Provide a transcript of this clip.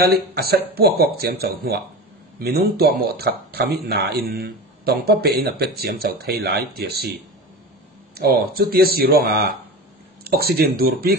Ih a saih puak awk ciamco hnuah minung tuahmawh that tham ih na in tongpa peh in a pet ciamco thei lai ti a si. Aw, cuti a si ruangah oxygen durpi.